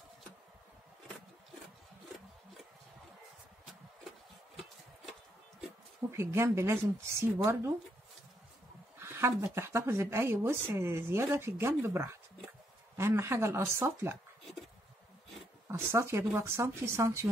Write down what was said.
وفي الجنب لازم تسيب برضو، حابة تحتفظي بأي وسع زيادة في الجنب براحتك. أهم حاجة القصات، لأ قصات يا دوبك سنتي سنتي.